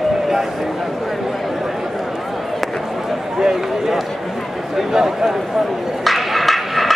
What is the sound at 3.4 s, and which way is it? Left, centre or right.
Run, centre.